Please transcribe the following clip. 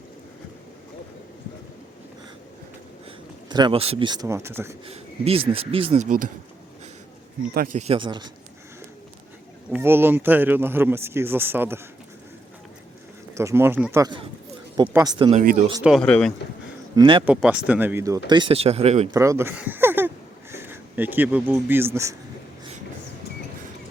Треба собі ставати так. Бізнес, бізнес буде. Не так, як я зараз волонтерю на громадських засадах. Тож можна так попасти на відео 100 гривень, не попасти на відео 1000 гривень, правда? Який би був бізнес.